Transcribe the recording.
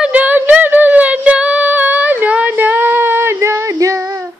No, no, no, no, no, no, no, no.